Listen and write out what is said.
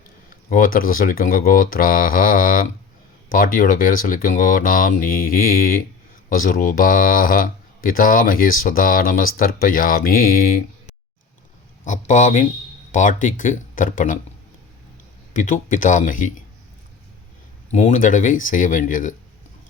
கோத்திரத்தை சொல்லிக்கோங்க. கோத்ராஹ. பாட்டியோட பேரை சொல்லிக்கோங்க. நாம் நீஹி வசுரூபாக பிதாமகி ஸ்வதா நமஸ்தர்ப்பயாமி. அப்பாவின் பாட்டிக்கு தர்ப்பணம். பிது பிதாமகி 3 தடவை செய்ய வேண்டியது.